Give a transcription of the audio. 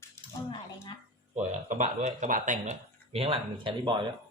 ต้องหาอะไรงัด สวยอะกระบะด้วยกระบะแต่งด้วย มีข้างหลังมีแคลรี่บอยด้วย